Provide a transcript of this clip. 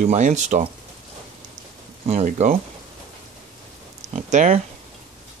Do my install. There we go. Right there.